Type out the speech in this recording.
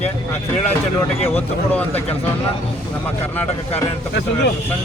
ಆ ಕ್ರೀಡಾ ಚಟುವಟಿಕೆ ಒತ್ತು ಕೊಡುವಂಥ ಕೆಲಸವನ್ನು ನಮ್ಮ ಕರ್ನಾಟಕ ಕಾರ್ಯನಿರತ ಪತ್ರಕರ್ತರ ಸಂಘ.